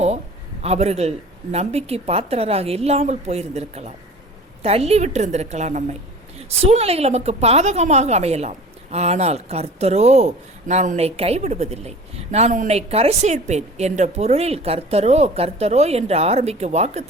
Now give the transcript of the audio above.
அவர்கள் நம்பிக்கை பாத்திரராக இல்லாமல் போயிருந்திருக்கலாம், தள்ளி விட்டிருந்திருக்கலாம். நம்மை சூழ்நிலைகள் நமக்கு பாதகமாக அமையலாம். ஆனால் கர்த்தரோ நான் உன்னை கைவிடுவதில்லை, நான் உன்னை கரை சேர்ப்பேன் என்ற பொருளில் கர்த்தரோ கர்த்தரோ என்று ஆரம்பிக்கும் வாக்கு.